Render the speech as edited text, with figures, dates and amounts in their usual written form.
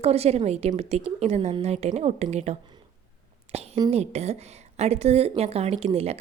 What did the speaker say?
കുറച്ച് നേരം വെയിറ്റ് ചെയ്യുമ്പോഴത്തേക്കും ഇത് നന്നായിട്ട് തന്നെ ഒട്ടും കേട്ടോ. എന്നിട്ട് അടുത്തത് ഞാൻ കാണിക്കുന്നില്ല.